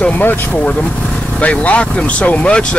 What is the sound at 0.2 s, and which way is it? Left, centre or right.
Speech, left.